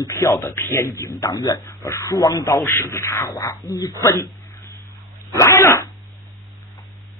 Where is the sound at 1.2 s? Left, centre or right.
Left.